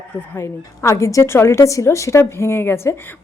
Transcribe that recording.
Approve হয়নি। আগের যে ট্রলিটা ছিল সেটা ভেঙে গেছে।